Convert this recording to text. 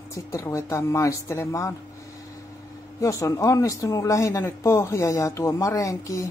Sitten ruvetaan maistelemaan. Jos on onnistunut lähinnä nyt pohja ja tuo marenki.